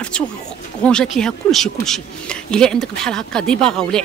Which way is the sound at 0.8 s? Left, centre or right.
Centre.